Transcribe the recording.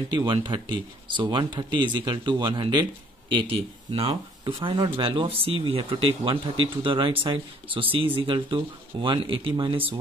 130. So 130 is equal to 180. Now to find out value of C, we have to take 130 to the right side. So C is equal to 180 minus